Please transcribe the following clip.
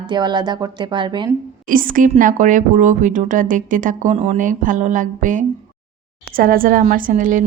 দিয়ে আলাদা করতে পারবেন। স্কিপ না করে পুরো ভিডিওটা দেখতে থাকুন, অনেক ভালো লাগবে। যারা যারা আমার চ্যানেলে